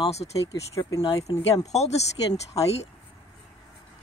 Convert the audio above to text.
Also take your stripping knife and again pull the skin tight.